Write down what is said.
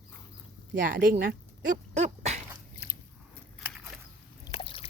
อย่าเด้งนะ อึบอึบ